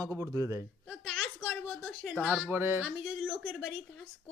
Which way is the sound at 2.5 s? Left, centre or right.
Right.